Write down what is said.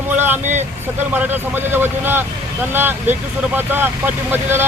त्यामुळे आम्ही सकल मराठा समाजाच्या वतीनं त्यांना लेखी स्वरूपाचा पाठिंबा दिलेला.